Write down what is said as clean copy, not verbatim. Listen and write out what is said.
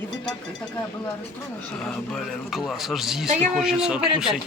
И вы такая была расстроена, что А, блин, клас, аж з'їсти хочеться, откусити.